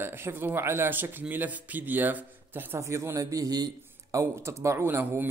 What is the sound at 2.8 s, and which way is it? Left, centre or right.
A man's voice, right.